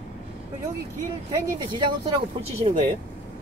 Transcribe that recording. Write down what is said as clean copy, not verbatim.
여기 길 댕기는데 지장 없으라고 불 치시는 거예요?